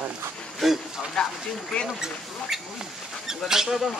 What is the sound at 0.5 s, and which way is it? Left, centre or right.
Speech, centre.